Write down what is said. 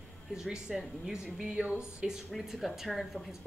His recent music videos, it's really took a turn from his